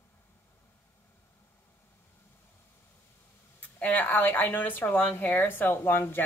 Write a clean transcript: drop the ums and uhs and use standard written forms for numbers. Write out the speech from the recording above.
And I noticed her long hair, so longevity.